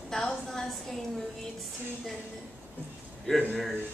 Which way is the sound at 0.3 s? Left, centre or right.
Centre.